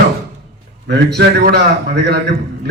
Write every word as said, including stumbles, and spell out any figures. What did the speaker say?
మేము ఇచ్చేటి కూడా మా దగ్గర అన్ని.